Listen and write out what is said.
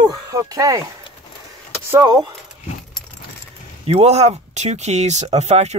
Okay, so you will have two keys, a factory